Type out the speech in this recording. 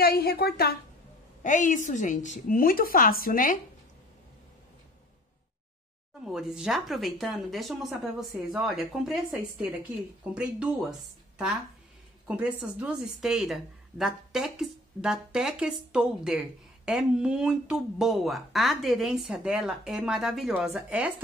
Aí recortar. É isso, gente. Muito fácil, né? Amores, já aproveitando, deixa eu mostrar pra vocês. Olha, comprei essa esteira aqui, comprei duas, tá? Comprei essas duas esteiras da Textolder. É muito boa, a aderência dela é maravilhosa. Esta